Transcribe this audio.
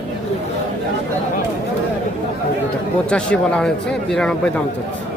যেটা 85 বলা হয়েছে, 92 দাম চাচ্ছে।